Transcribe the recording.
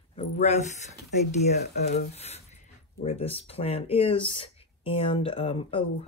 A rough idea of where this plant is. And oh,